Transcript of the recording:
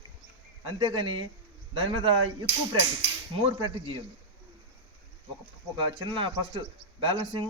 అంతేగాని దాని మీద ఎక్కువ practice, more practice చేయొద్దు. ఒక చిన్న ఫస్ట్ బ్యాలెన్సింగ్.